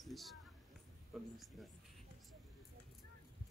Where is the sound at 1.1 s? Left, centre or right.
Centre.